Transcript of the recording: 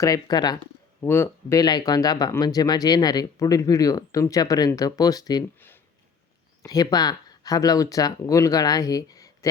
करा व bell icon दाबा, म्हणजे माझे येणारे पुढील व्हिडिओ तुमच्यापर्यंत पोहोचतील. हे पहा, हा ब्लाऊजचा गोलगळा आहे.